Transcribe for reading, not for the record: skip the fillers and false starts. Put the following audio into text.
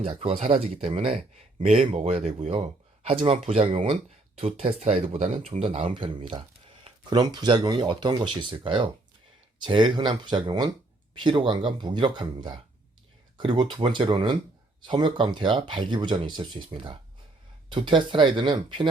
약효가 사라지기 때문에 매일 먹어야 되고요. 하지만 부작용은 두테스테라이드보다는 좀 더 나은 편입니다. 그럼 부작용이 어떤 것이 있을까요? 제일 흔한 부작용은 피로감과 무기력함입니다. 그리고 두 번째로는 성욕감퇴와 발기부전이 있을 수 있습니다. 두테스테라이드는